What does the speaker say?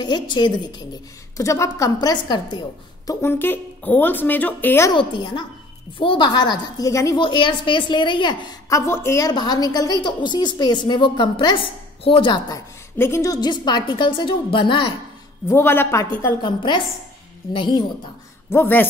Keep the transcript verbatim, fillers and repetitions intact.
एक छेद दिखेंगे। तो जब आप कंप्रेस करते हो तो उनके होल्स में जो एयर होती है ना वो बाहर आ जाती है, यानी वो एयर स्पेस ले रही है, अब वो एयर बाहर निकल गई तो उसी स्पेस में वो कंप्रेस हो जाता है। लेकिन जो जिस पार्टिकल से जो बना है वो वाला पार्टिकल कंप्रेस नहीं होता, वो वैसे।